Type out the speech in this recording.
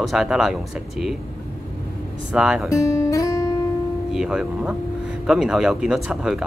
晒得啦，用食指 slide 去2去5啦。咁然後又見到7去9。